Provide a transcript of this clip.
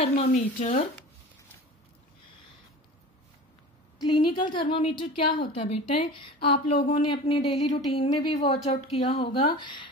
Thermometer. Clinical thermometer क्या होता है बेटे? आप लोगों ने अपनी डेली रूटीन में भी वॉच आउट किया होगा।